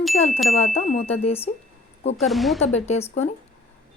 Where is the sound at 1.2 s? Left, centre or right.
Left.